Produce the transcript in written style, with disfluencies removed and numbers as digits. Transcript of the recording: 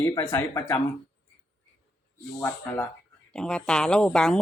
ไปไสประจำ อยู่วัดนั่นละ จังว่าตาเราบาง